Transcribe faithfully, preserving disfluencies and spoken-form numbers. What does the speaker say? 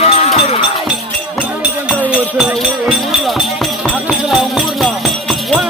ஒரு ஒரு ஊர்ல, அகத்துல அவங்க ஊர்ல.